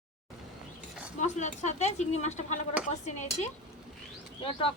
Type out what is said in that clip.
মশলার সাথে চিংড়ি মাছটা ভালো করে কষিয়ে নিয়েছি। এবার টক।